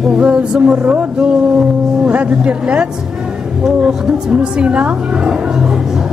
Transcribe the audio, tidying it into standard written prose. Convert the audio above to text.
وزمرد وهاد البيرلات، وخدمت بنوسينه.